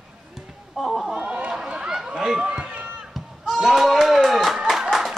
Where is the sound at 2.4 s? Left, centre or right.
Right.